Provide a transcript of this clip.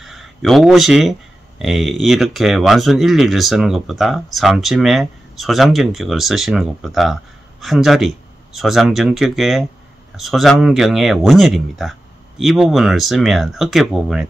요것이 이렇게 완순 1, 2를 쓰는 것보다 사암침에 소장정격을 쓰시는 것보다 한 자리 소장정격의 소장경의 원혈입니다. 이 부분을 쓰면 어깨 부분에